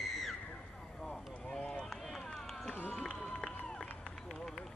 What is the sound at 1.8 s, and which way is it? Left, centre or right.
Run, centre.